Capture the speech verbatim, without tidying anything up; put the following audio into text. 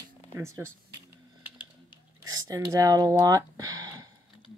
It's just extends out a lot.